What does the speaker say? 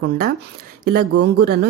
ఇలా గోంగూరను.